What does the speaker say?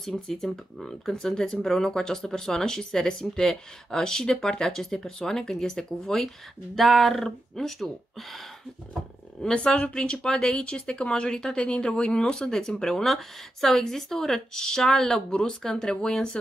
Simțiți când sunteți împreună cu această persoană și se resimte și de partea acestei persoane când este cu voi, dar, nu știu, mesajul principal de aici este că majoritatea dintre voi nu sunteți împreună sau există o răceală bruscă între voi.